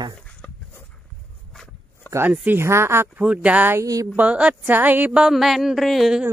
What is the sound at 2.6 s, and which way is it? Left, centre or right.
Speech, right.